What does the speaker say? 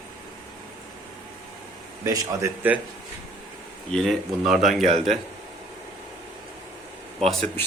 5 adet de yeni bunlardan geldi. Bahsetmiştim.